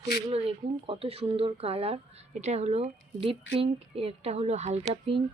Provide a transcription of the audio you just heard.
ফুলগুলো দেখুন কত সুন্দর কালার। এটা হলো ডিপ পিঙ্ক, একটা হলো হালকা পিঙ্ক।